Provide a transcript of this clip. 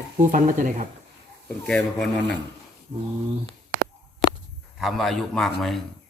ปู่ฝันว่าจะไดครับ คนแก่มาพอนอนนั่ง อืม ถามว่าอายุมากไหม